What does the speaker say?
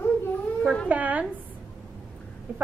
For pants, if